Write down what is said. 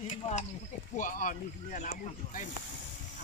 Puă anih nia la mŭt tem.